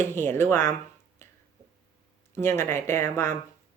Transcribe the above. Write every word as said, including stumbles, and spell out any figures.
เหตุหรือว่า อิหยังก็ได้แต่ว่า